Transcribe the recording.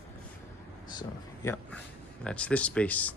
So, yeah, that's this space.